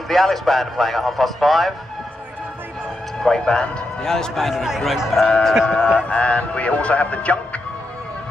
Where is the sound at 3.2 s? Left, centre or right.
Centre.